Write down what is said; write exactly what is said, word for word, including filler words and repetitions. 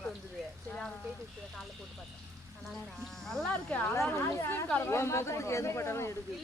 வந்தது. சரி, அதை கேட்டு வச்சு காலைல போட்டு பார்த்தேன். நல்லா இருக்கு. ஆனாலும் முஸ்லீம்காரங்க உன் முகத்துக்கு எது போட்டாலும் எடுக்குது.